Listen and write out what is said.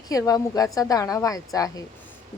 हिरवा मुगाचा दाणा व्हायचा आहे.